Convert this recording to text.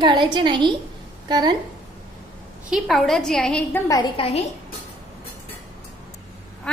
गाळायचे नाही, कारण ही पावडर जी आहे एकदम बारीक आहे.